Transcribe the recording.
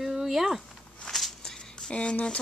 Yeah. And that's